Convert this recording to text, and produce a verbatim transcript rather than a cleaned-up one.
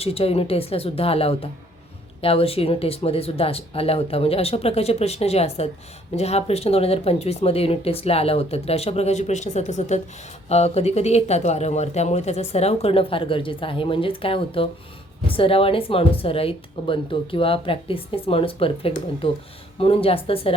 वर्षीच्या युनिट टेस्टला सुद्धा आला होता. यावर्षी युनिट टेस्टमध्ये सुद्धा आला होता. म्हणजे अशा प्रकारचे प्रश्न जे असतात, म्हणजे हा प्रश्न दोन हजार पंचवीसमध्ये युनिट टेस्टला आला होता. तर अशा प्रकारचे प्रश्न सतत सतत कधी कधी येतात वारंवार, त्यामुळे त्याचा सराव करणं फार गरजेचं आहे. म्हणजेच काय होतं, सरावानेच माणूस सराईत बनतो किंवा प्रॅक्टिसनेच माणूस परफेक्ट बनतो. म्हणून जास्त सराव.